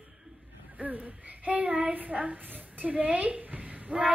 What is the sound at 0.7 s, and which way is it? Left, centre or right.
A woman's voice, right.